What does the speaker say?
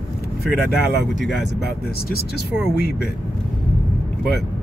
Figured I'd dialogue with you guys about this just for a wee bit. But